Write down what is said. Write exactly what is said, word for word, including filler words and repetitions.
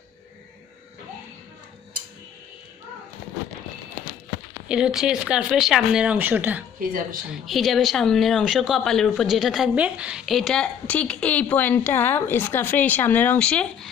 এটা হচ্ছে স্কার্ফের সামনের অংশটা, হিজাবের সামনের অংশ, কপালের উপর যেটা থাকবে, এটা ঠিক এই পয়েন্টটা স্কার্ফের এই সামনের অংশে।